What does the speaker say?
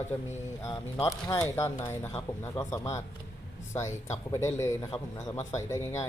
จะมีน็อตให้ด้านในนะครับผมนะก็สามารถ ใส่กลับเข้าไปได้เลยนะครับผมนะสามารถใส่ได้ง่ายๆ